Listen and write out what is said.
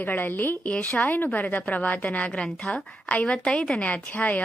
ಗಳಲ್ಲಿ ಯೆಶಾಯನು ಬರೆದ ಪ್ರವಾದನಾ ಗ್ರಂಥ 55ನೇ ಅಧ್ಯಾಯ.